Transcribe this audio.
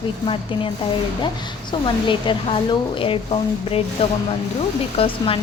Sweet ಮಾಡ್ತೀನಿ ಅಂತ ಹೇಳಿದ್ದೆ. ಸೊ 1 ಲೀಟರ್ ಹಾಲು, 2 ಪೌಂಡ್ ಬ್ರೆಡ್ ತೊಗೊಂಬಂದರು, because ಮನೆ.